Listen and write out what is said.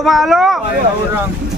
હાલો.